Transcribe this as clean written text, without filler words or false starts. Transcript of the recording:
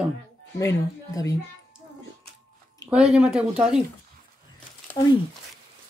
Bueno, está bien. ¿Cuál es el que más te gusta a ti? A mí.